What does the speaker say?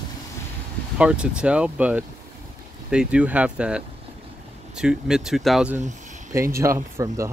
Hard to tell, but they do have that mid 2000 paint job from the